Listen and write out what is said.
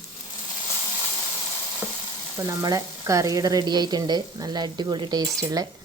അപ്പോൾ നമ്മളെ കറിയുടെ റെഡി ആയിട്ടുണ്ട്. നല്ല അടിപൊളി ടേസ്റ്റുള്ള.